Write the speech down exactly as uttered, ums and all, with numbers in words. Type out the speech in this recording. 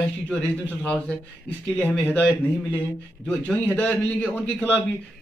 जो residential house है, इसके लिए हमें हिदायत नहीं मिले हैं। जो जो ही हिदायत मिलेंगे, उनके खिलाफ भी।